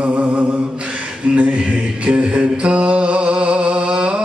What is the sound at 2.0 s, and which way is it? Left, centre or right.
Mantra, right.